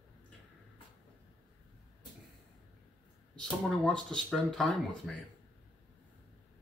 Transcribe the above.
Someone who wants to spend time with me.